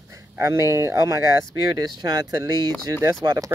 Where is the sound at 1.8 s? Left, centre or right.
Right.